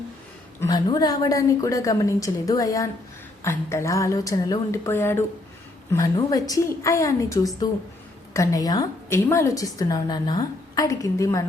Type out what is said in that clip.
మను రావడాన్ని కూడా గమనించలేదు అయాన్. అంతలా ఆలోచనలో ఉండిపోయాడు. మను వచ్చి అయాన్ని చూస్తూ, కన్నయ్య ఏం ఆలోచిస్తున్నావు నాన్న అడిగింది మను.